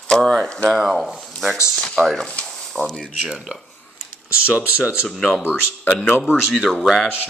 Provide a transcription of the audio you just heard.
All right, now, next item on the agenda. Subsets of numbers. A number is either rational.